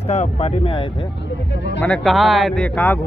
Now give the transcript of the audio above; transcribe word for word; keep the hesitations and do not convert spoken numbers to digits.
का पार्टी में आए थे। मैंने कहाँ आए थे, कहाँ?